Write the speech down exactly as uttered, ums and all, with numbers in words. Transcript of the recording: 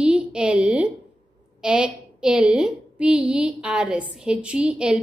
L A L P E R S, H E L.